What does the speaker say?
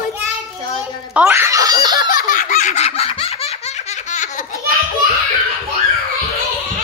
Oh.